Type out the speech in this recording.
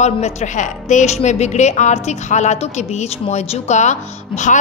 और मित्र है। देश में बिगड़े आर्थिक हालातों के बीच मुइज्जू का भारत।